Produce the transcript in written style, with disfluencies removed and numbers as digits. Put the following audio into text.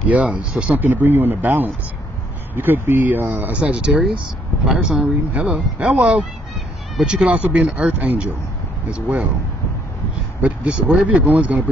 Yeah, so something to bring you into balance. You could be a Sagittarius, fire sign reading. Hello. Hello. But you could also be an earth angel as well. But this, wherever you're going is going to bring